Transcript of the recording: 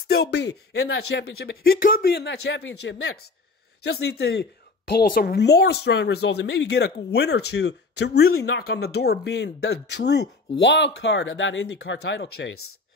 Still be in that championship. He could be in that championship mix. Just need to pull some more strong results and maybe get a win or two to really knock on the door of being the true wild card of that IndyCar title chase.